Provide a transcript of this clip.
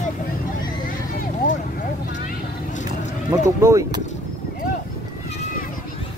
Một cục đuôi.